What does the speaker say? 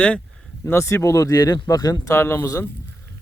Nasip olur diyelim. Bakın tarlamızın.